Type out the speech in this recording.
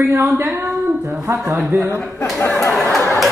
Bring it on down to Hot Dogville.